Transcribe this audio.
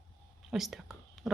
Ось так.